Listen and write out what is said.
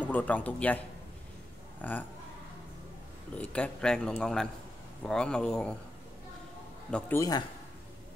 Một độ tròn tuột dây. Đó. Lưỡi cát rang luôn ngon lành, vỏ màu đọt chuối ha.